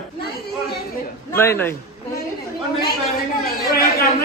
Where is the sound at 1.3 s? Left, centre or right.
Centre.